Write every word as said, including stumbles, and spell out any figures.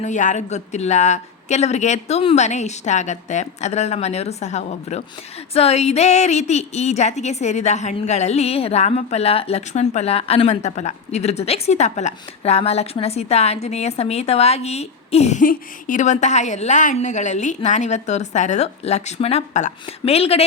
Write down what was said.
ಯಾರಿಗೆ ಗೊತ್ತಿಲ್ಲ? ಕೆಲವರಿಗೆ ತುಂಬಾ ಇಷ್ಟ ಆಗತ್ತೆ. ಅದರಲ್ಲಿ ನಮ್ಮ ಮನೆಯವರು ಸಹ ಒಬ್ಬರು. ಸೊ ಇದೇ ರೀತಿ ಈ ಜಾತಿಗೆ ಸೇರಿದ ಹಣ್ಣುಗಳಲ್ಲಿ ರಾಮಫಲ, ಲಕ್ಷ್ಮಣ ಫಲ, ಹನುಮಂತ ಫಲ, ಇದ್ರ ಜೊತೆಗೆ ಸೀತಾಫಲ. ರಾಮ, ಲಕ್ಷ್ಮಣ, ಸೀತಾ, ಆಂಜನೇಯ ಸಮೇತವಾಗಿ ಇರುವಂತಹ ಎಲ್ಲ ಹಣ್ಣುಗಳಲ್ಲಿ ನಾನಿವತ್ತು ತೋರಿಸ್ತಾ ಇರೋದು ಲಕ್ಷ್ಮಣ ಫಲ. ಮೇಲ್ಗಡೆ.